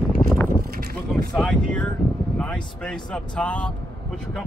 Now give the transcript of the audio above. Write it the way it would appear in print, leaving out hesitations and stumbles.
Look on the side here, nice space up top. Put your